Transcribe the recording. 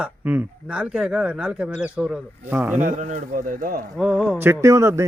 ನಾಲ್ಕೆ ಮೇಲೆ ಸೋರೋದು. ಇಡ್ಬೋದಾ ಇದು? ಹ್ಞೂ. ಚಟ್ನಿ ಒಂದು 15.